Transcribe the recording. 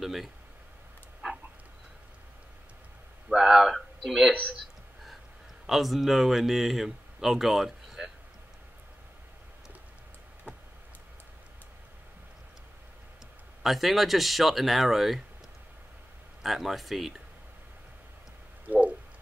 To me. Wow, he missed. I was nowhere near him. Oh god. I think I just shot an arrow at my feet. Whoa.